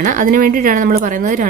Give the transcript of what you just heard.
അതിനു വേണ്ടിയിട്ടാണ് നമ്മൾ പറയുന്നത്.